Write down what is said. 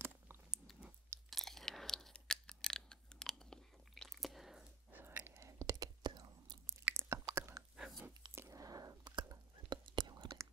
Sorry, I have to get so up close. Up close, but you want.